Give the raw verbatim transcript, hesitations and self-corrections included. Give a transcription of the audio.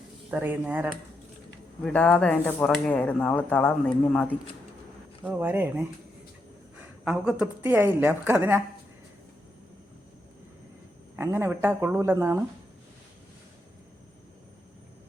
ഇത്രയും നേരം വിടാതെ അതിന്റെ പുറകെ ആയിരുന്നു. അവൾ തളർന്ന്, ഇനി മതി. ഓ വരയണേ, അവൾക്ക് തൃപ്തിയായില്ല. അവൾക്കതിനാ അങ്ങനെ വിട്ടാൽ കൊള്ളൂലെന്നാണ്.